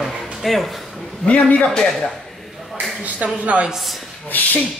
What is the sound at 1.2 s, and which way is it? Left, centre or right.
Speech, left.